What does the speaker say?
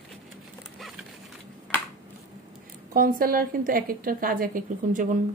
Concealer কিন্তু এক একটার কাজ এক এক রকম, যেমন।